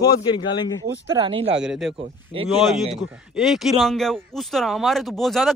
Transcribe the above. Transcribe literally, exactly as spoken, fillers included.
खोद के निकालेंगे। उस तरह नहीं लग रहे, देखो एक ही रंग है, एक ही रंग है उस तरह। हमारे तो बहुत ज्यादा।